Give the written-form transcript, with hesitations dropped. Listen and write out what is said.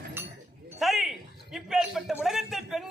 சரி, இப்பேற்பட்ட உலகத்தில் பெண்.